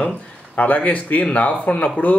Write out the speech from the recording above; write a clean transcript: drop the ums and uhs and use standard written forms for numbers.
అలాగే screen off ఉన్నప్పుడు.